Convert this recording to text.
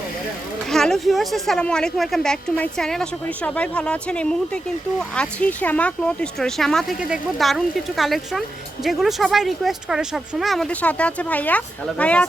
Hello viewers, আসসালামু আলাইকুম, welcome back to my channel. আশা করি সবাই ভালো আছেন। এই মুহূর্তে কিন্তু আছি শ্যামা ক্লথ স্টোরে। শ্যামা থেকে দেখব দারুণ কিছু কালেকশন, যেগুলো সবাই রিকোয়েস্ট করে সবসময়। আমাদের সাথে আছে ভাইয়া। ভাইয়া।